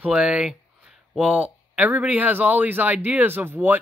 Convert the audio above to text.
Play. Well, everybody has all these ideas of what